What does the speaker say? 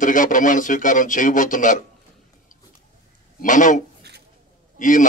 ప్రమాణ స్వీకారం చేయబోతున్నారు. మనం ఈ